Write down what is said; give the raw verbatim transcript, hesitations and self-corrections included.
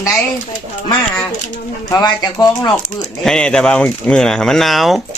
ได้มาเพราะว่าจะคล้องนอกพื้น ให้แน่แต่ว่ามื้อน่ะมันหนาว